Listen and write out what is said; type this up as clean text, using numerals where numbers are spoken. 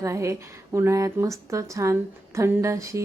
आहे. उन्हाळ्यात मस्त छान थंड अशी.